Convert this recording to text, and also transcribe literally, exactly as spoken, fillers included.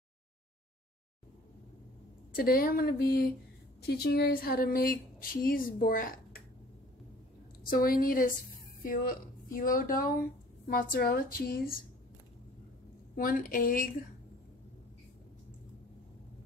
Today I'm going to be teaching you guys how to make cheese borek. So what you need is phyllo, phyllo dough, mozzarella cheese, one egg,